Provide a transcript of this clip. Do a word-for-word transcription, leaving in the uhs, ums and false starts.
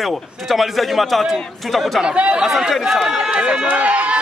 Tutamalizia Jumatatu, tutakutana. Asanteni sana.